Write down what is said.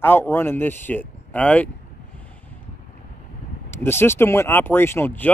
Outrunning this shit, all right? The system went operational just